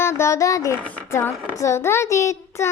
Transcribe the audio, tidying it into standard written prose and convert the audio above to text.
Da da di da da da di.